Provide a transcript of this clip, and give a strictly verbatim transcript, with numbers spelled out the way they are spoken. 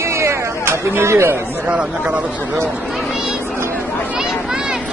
Happy New Year. Μια χαρά, μια χαρά, δόξα τω Θεώ.